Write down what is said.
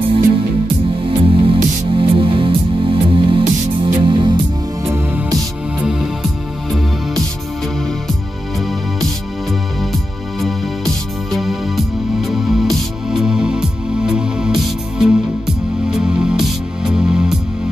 (no speech)